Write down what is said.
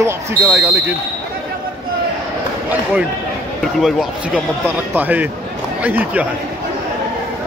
वापसी कराएगा, लेकिन 1 पॉइंट। बिल्कुल भाई वापसी का मुद्दा रखता है, वही क्या है।